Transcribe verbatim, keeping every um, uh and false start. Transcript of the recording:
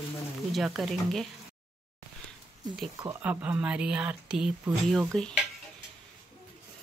पूजा करेंगे। देखो अब हमारी आरती पूरी हो गई।